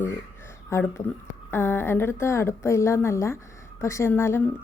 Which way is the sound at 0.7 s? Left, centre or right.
Left.